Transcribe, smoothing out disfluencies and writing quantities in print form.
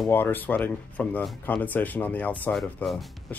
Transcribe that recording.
Water sweating from the condensation on the outside of the